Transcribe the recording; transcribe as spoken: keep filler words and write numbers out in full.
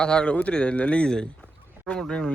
પાછા આગળ ઉતરી જાય એટલે લઈ જાય. મોટું રીંગણું.